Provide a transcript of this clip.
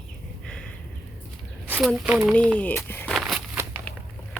ส่วนต้นนี้